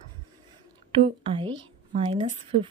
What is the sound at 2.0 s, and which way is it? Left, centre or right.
Speech, centre.